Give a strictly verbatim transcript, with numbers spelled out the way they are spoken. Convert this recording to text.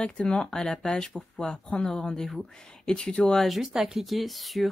Directement à la page pour pouvoir prendre rendez-vous et tu auras juste à cliquer sur.